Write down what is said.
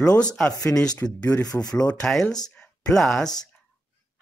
Floors are finished with beautiful floor tiles, plus